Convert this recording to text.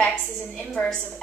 X is an inverse of